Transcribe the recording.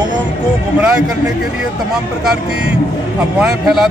लोगों को गुमराह करने के लिए तमाम प्रकार की अफवाहें फैलाते।